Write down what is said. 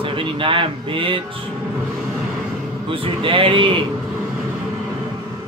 79, bitch. Who's your daddy?